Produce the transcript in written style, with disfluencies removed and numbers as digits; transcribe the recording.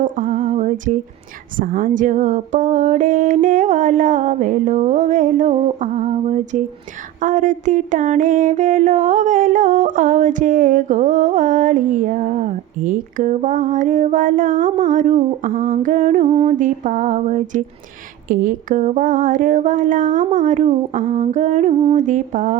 આવજે. સાંજ પડે ને વાલા વેલો વેલો આવજે. આરતી ટાણે વેલો વેલો આવજે ગોવાળિયા, એક વાર વાલા મારું આંગણું દીપાવજે. એક વાર વાલા મારું આંગણું દીપા.